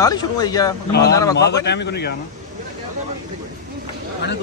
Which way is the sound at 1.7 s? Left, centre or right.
Left.